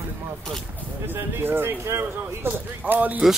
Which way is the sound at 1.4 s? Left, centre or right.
Right.